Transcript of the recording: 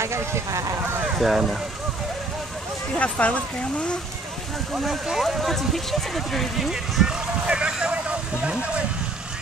I gotta keep my eye on her. Yeah, I know. You have fun with Grandma? Uncle Michael? Got some pictures of the three of you. Mm-hmm.